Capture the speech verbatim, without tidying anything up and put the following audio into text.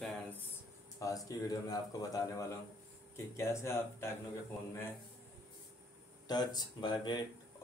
Friends, आज की video में आपको बताने वाला हूँ कि कैसे आप टेक्नो के फ़ोन में टच, वाइब्रेट।